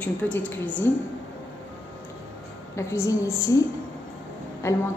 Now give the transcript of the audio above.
Une petite cuisine. La cuisine ici, elle monte.